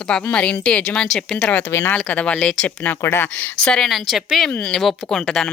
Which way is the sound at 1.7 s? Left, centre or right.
Left.